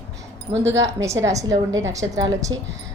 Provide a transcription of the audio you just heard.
ముందుగా మేషరాశిలో ఉండే నక్షత్రాలు వచ్చి